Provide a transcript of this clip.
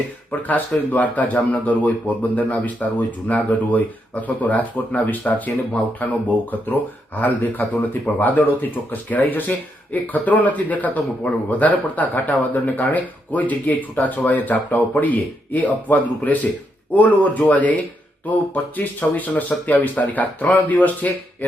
પણ ખાસ કરીને દ્વારકા, જામનગર હોય, પોરબંદરના વિસ્તાર હોય, જુનાગઢ હોય અથવા તો રાજકોટના વિસ્તાર છે, એને માવઠાનો બહુ ખતરો હાલ દેખાતો નથી, પણ વાદળોથી ચોક્કસ ઘેરાઈ જશે. એ ખતરો નથી દેખાતો, પણ વધારે પડતા ઘાટા વાદળને કારણે કોઈ જગ્યાએ છૂટાછવાયા ઝાપટાઓ પડીએ એ અપવાદરૂપ રહેશે. ઓલ ઓવર જોવા જઈએ તો 25, 26 અને 27 તારીખ, આ 3 દિવસ છે એ.